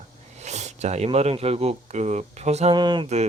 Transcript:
자, 이 말은 결국 그 표상들.